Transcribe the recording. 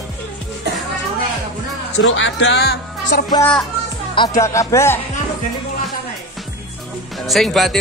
Jeruk ada, serba ada kabeh. Sing bati.